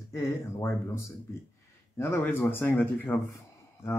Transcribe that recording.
A and y belongs to set B. In other words, we're saying that if you have